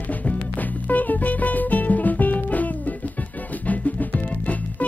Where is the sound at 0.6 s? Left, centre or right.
Left.